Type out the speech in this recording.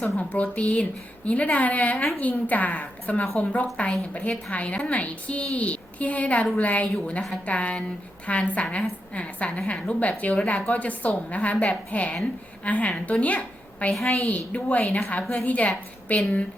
ส่วนของโปรตีน นี้ระดานะอ้างอิงจากสมาคมโรคไตแห่งประเทศไทยนะท่านไหนที่ให้ดาดูแลอยู่นะคะ การทานสารอาหารรูปแบบเจลระดาก็จะส่งนะคะ แบบแผนอาหารตัวเนี้ยไปให้ด้วยนะคะ เพื่อที่จะเป็น